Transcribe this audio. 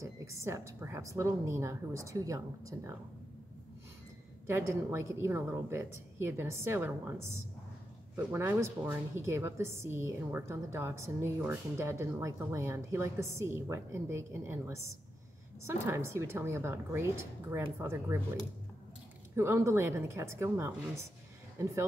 It, except perhaps little Nina, who was too young to know. Dad didn't like it even a little bit. He had been a sailor once. But when I was born, he gave up the sea and worked on the docks in New York, and Dad didn't like the land. He liked the sea, wet and big and endless. Sometimes he would tell me about great-grandfather Gribley, who owned the land in the Catskill Mountains and fell